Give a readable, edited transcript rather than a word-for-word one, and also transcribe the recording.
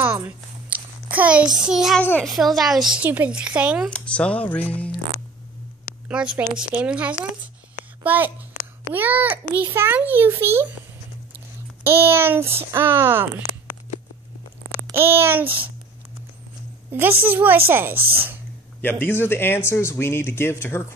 Because he hasn't filled out his stupid thing. Sorry. Marchbanks Gaming hasn't. But we found Yuffie, and this is what it says. Yep, these are the answers we need to give to her.